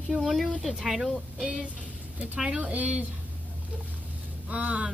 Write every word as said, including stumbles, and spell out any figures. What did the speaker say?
If you're wondering what the title is, the title is um.